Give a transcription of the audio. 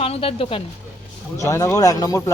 পানুদার দোকানে। জয়নগর 1 নম্বর।